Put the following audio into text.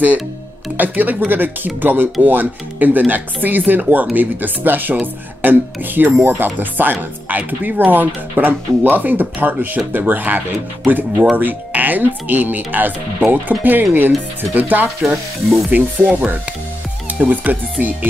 I feel like we're going to keep going on in the next season or maybe the specials and hear more about the silence. I could be wrong, but I'm loving the partnership that we're having with Rory and Amy as both companions to the Doctor moving forward. It was good to see